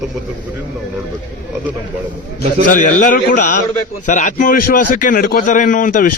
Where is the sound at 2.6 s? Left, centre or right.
Left.